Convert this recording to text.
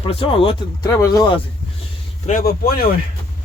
Працював, от треба залазити. Треба, поняли?